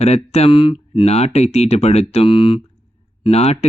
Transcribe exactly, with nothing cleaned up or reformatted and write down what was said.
இரத்தம் நாட்டை தீட்டுப்படுத்தும். நாட்டு.